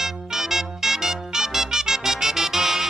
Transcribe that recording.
(no speech)